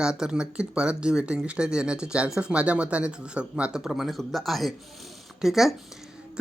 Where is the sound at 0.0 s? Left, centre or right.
Centre.